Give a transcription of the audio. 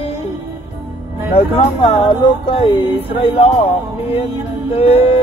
នៅក្នុងលោកីស្រីល្អគ្មានទេ។